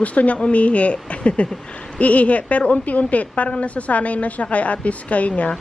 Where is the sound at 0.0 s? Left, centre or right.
Left.